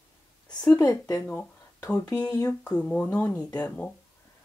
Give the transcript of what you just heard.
すべての飛びゆくものにでも。